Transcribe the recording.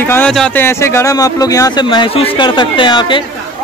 दिखाना चाहते हैं, ऐसे गर्म आप लोग यहाँ से महसूस कर सकते हैं आके।